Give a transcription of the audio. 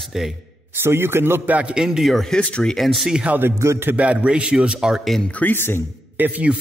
Day. So you can look back into your history and see how the good to bad ratios are increasing. If you